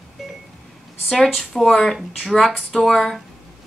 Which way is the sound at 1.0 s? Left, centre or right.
Centre.